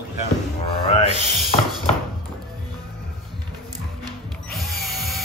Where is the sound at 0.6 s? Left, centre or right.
Left.